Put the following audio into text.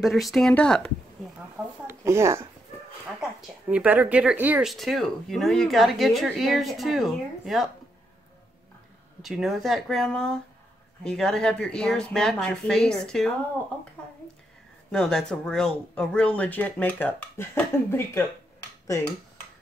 Better stand up. Yeah, I'll hold on to you. Yeah. I got you. You better get her ears too. You know, you got to get your ears too. Yep. Do you know that, Grandma? You got to have your ears match your face too. Oh, okay. No, that's a real legit makeup thing.